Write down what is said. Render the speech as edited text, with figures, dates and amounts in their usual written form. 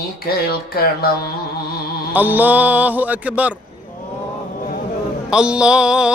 കേൾക്കണം. അല്ലാഹു അക്ബർ, അല്ലാഹു.